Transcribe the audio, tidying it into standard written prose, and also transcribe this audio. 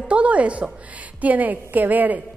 Todo eso tiene que ver.